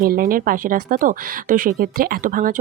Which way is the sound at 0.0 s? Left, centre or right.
Right.